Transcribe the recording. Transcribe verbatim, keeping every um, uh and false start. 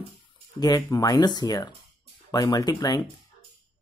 Get minus here by multiplying.